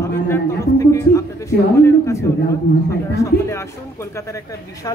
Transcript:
তরফ থেকে আপনাদের সকলের কাছে অনুরোধ, আপনারা সকলে আসুন। কলকাতার একটা বিশাল।